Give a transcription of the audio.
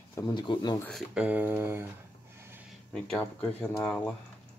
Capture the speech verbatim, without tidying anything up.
Dan moet ik ook nog uh, mijn kabeltje gaan halen.